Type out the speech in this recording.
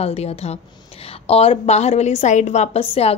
दिया था। और बाहर वाली साइड वापस से आ।